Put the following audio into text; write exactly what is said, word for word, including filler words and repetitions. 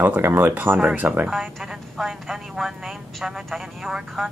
I look like I'm really pondering something. Sorry, I didn't find anyone named Gemita in your